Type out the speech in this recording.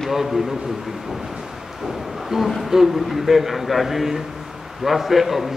Lors de nos côtés. Toute œuvre humaine engagée doit faire objet.